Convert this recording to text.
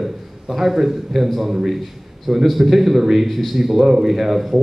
The hybrid depends on the reach. So in this particular reach, you see below, we have whole